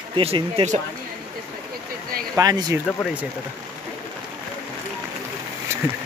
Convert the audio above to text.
तेर्सो हिँड्नु तेर्सो। पानी छिर्दो पो रहेछ यता त।